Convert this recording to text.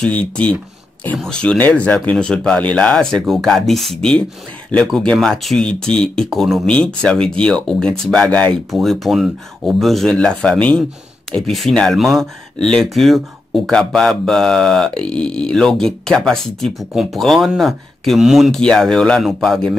Matirite emosyonèl, sa ke nou sot pale la, se ke ou ka deside, lè ke ou gen matirite ekonomik, sa vle di ou gen ti bagay pou reponn aux besoins de la famille, epi finalman, lè ke ou kapab, lè ou gen kapasite pou konprann ke moun ki avè w la, nou pa gen.